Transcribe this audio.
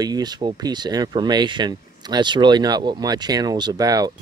A useful piece of information. That's really not what my channel is about.